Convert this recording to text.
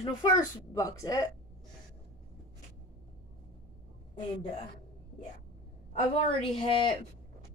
First box set. And, yeah. I've already have.